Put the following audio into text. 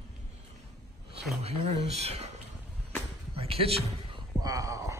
So here is my kitchen. Wow.